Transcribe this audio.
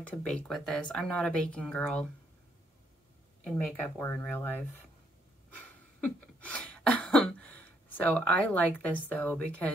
To bake with this. I'm not a baking girl in makeup or in real life. So I like this though because